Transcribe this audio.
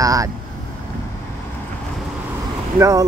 God. No.